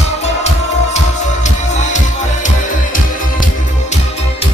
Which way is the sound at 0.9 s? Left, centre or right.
Left.